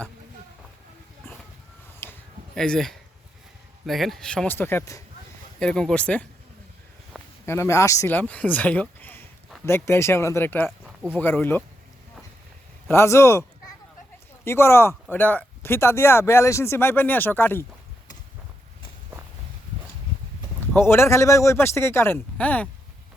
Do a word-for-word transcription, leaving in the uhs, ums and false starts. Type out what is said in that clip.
এই যে দেখেন সমস্ত ক্ষেত এরকম করছে। এখন আমি আসছিলাম, যাই হোক দেখতে এসে আপনাদের একটা উপকার হইল। রাজু কি করো, ওইটা ফিতা দিয়া বিয়াল্লিশ ইঞ্চি মাইপে নিয়ে আসো কাঠি। ওটার খালি ভাই ওই পাশ থেকেই কাটেন। হ্যাঁ।